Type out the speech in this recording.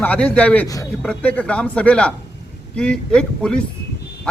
आदेश द्यावेत की प्रत्येक ग्रामसभेला की एक पोलीस.